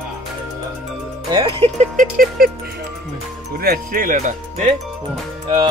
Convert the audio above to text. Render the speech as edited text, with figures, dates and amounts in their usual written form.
ഒരു രക്ഷയില്ല കേട്ടോ.